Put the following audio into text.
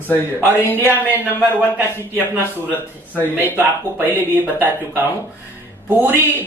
सही है। और इंडिया में नंबर 1 का सिटी अपना सूरत है। सही है। मैं तो आपको पहले भी ये बता चुका हूँ, पूरी।